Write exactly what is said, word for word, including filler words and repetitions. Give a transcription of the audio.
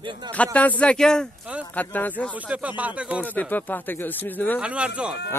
Qayerdansiz aka? Qayerdansiz? Qo'shtepa Paxtakor. Qo'shtepa Paxtakor. Ismingiz nima? Anvarjon.